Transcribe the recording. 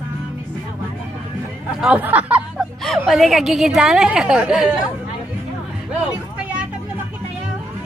Oh. Wala ka gigidana ka.